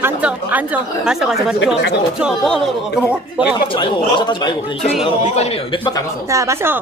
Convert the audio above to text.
앉아, 앉아. 마셔, 마셔, 마셔. 줘, 먹어, 먹어, 먹어. 이거 먹어? 먹어. 먹지 말고, 원샷 하지 말고 그냥 이까지만 하라고. 이까지면 맥주밖에 안 왔어. 자, 마셔.